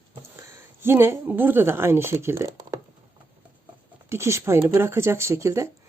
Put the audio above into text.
Yine burada da aynı şekilde dikiş payını bırakacak şekilde.